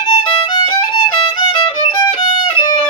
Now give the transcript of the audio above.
(no speech)